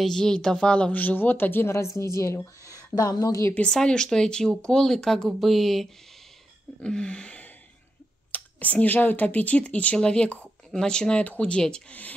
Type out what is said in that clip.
Ей давала в живот один раз в неделю. Да, многие писали, что эти уколы как бы снижают аппетит, и человек начинает худеть.